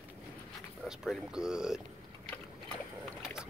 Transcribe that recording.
I spread them good. Get some